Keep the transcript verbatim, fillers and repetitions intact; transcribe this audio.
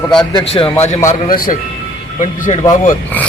अध्यक्ष, माझे मार्गदर्शक बंटी शेठ भागवत.